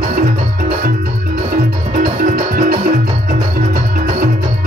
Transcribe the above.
(no speech)